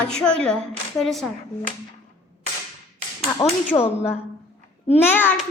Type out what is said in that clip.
Şöyle. Şöyle sarkıyor. Ha, 12 oldu. Ne harfi?